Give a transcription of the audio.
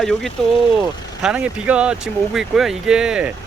여기 또 다낭에 비가 지금 오고 있고요. 이게.